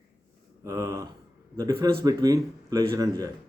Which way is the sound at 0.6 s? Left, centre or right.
Centre.